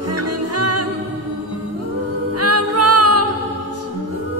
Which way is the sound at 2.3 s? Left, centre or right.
Right.